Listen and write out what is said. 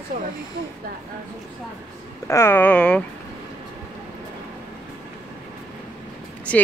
Sorry. We bought that horse. Oh. See.